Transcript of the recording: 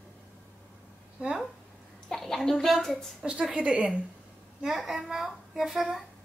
Zo? En Ja, ik weet het. Een stukje erin. Ja, eenmaal. Ja, verder.